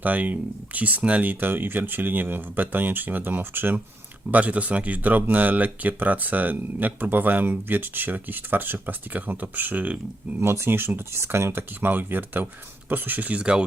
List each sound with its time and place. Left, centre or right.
0.0 s speech: right
10.4 s speech: right; by 13.7 s centre